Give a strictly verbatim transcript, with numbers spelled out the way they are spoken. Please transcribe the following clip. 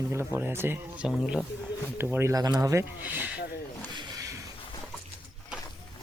এগুলো পড়ে আছে চংগুলো, একটু পরেই লাগানো হবে।